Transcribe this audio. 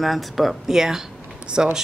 That, but yeah, so.